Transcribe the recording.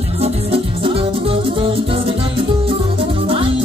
(no speech)